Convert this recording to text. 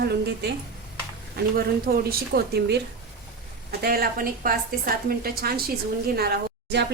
घालून घेते आणि वरून थोडीशी कोथिंबीर. आता याला आपण एक 5 ते 7 मिनटं छान शिजवून घेणार आहोत. जे आपली.